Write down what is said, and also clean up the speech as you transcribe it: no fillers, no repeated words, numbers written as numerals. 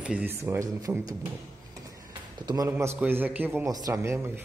Fiz isso antes, não foi muito bom. Tô tomando algumas coisas aqui, eu vou mostrar mesmo.